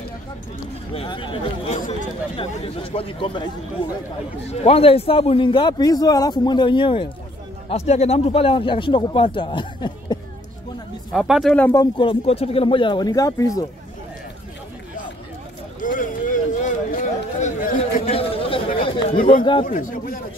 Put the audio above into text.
Kwanza hesabu ni ngapi hizo, alafu mwende wenyewe. Asije na mtu pale akashindwa kupata. Apate yule ambao mko chote kila mmoja ni ngapi hizo? Niko ngapi?